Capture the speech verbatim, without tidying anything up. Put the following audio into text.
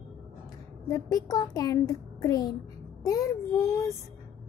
The Peacock and the Crane. There was